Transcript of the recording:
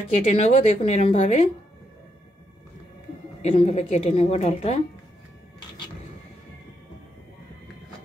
কেটে নেবো। দেখুন এরমভাবে কেটে নেবো ডালটা।